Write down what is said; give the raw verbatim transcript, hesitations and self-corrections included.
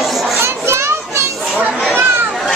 And Jasmine's coming out.